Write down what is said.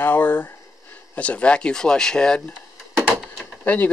That's a VacuFlush head. Then you've